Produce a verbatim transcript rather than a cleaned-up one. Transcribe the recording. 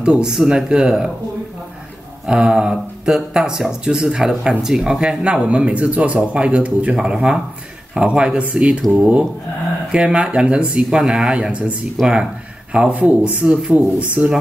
度是那个呃的大小，就是它的半径。OK，那我们每次做手画一个图就好了哈。好，画一个示意图，可以吗？养成习惯啊，养成习惯。好，负五四负五四咯。